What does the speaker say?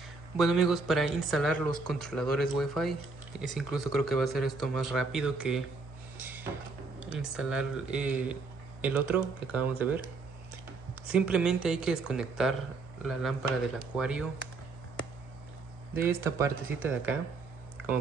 Bueno amigos, para instalar los controladores Wi-Fi, es incluso creo que va a ser esto más rápido que instalar el otro que acabamos de ver. Simplemente hay que desconectar la lámpara del acuario de esta partecita de acá. Como